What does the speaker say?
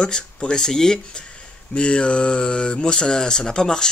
pour essayer. Mais moi ça n'a pas marché.